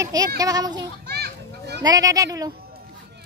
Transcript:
Coba kamu sini. Dadah, dadah dulu.